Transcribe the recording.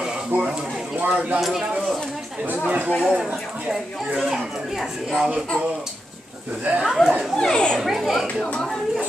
The wire's not hooked up. 24 volt. Yeah, it's not hooked up to that. Really?